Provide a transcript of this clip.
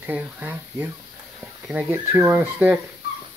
Huh? You? Can I get two on a stick?